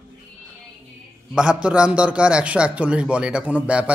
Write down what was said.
72 run দরকার 141 বলে, এটা কোনো ব্যাপার।